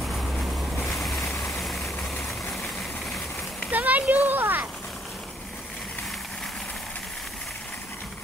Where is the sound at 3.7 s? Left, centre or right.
Right.